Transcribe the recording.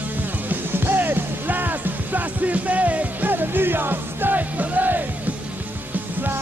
Head last, flash me by the New York State Police.